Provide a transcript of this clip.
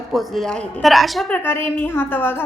पोहोचलेले आहे. तर अशा प्रकारे मी हा तवा.